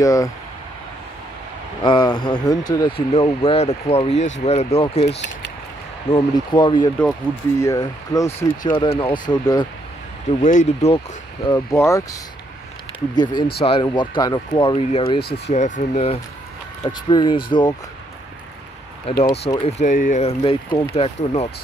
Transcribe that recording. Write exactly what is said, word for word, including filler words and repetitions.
Uh, uh, a hunter that you know where the quarry is, where the dog is. Normally quarry and dog would be uh, close to each other, and also the, the way the dog uh, barks would give insight on what kind of quarry there is if you have an uh, experienced dog, and also if they uh, make contact or not.